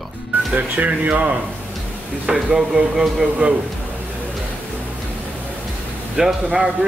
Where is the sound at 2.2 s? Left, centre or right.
Centre.